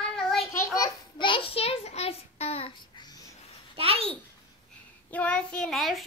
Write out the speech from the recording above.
Take suspicious as us. Daddy, you want to see another?